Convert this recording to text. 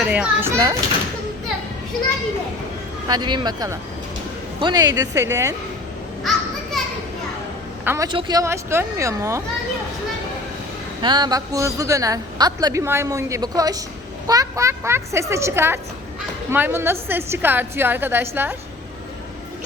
Göre yapmışlar. Sıkıldım. Şuna binelim. Hadi bin bakalım. Bu neydi Selin? Atlı karınca. Ama çok yavaş dönmüyor mu? Dönüyor, şuna binelim. Ha bak bu hızlı döner. Atla bir maymun gibi koş. Kuak kuak kuak ses de çıkart. Maymun nasıl ses çıkartıyor arkadaşlar?